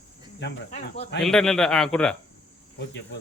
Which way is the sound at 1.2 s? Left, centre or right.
Centre.